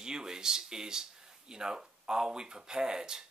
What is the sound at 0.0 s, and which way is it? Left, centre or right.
Speech, centre.